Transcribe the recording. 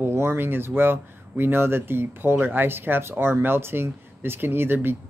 Warming as well. We know that the polar ice caps are melting. This can either be